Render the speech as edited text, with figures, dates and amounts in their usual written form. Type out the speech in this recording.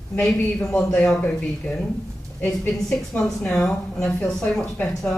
Maybe even one day I'll go vegan. It's been 6 months now and I feel so much better.